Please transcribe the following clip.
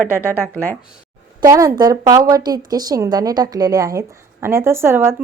बटाटा टाकला आहे. त्यानंतर पाववाटी इतके शेंगदाणे टाकलेले आहेत. आणि आता सर्वात